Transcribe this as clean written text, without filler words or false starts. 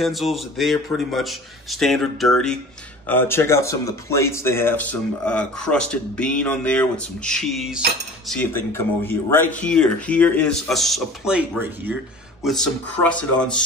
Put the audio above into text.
Utensils, they're pretty much standard dirty. Check out some of the plates. They have some crusted bean on there with some cheese. See if they can come over here. Right here, here is a plate right here with some crusted on.